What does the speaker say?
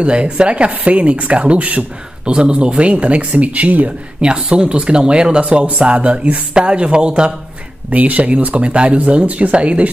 É, será que a Fênix Carluxo, dos anos 90, né, que se metia em assuntos que não eram da sua alçada, está de volta? Deixa aí nos comentários antes de sair, deixa.